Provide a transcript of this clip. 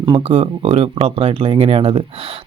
നമുക്ക് ഒരു പ്രോപ്പറായിട്ടുള്ള എങ്ങനെയാണത്.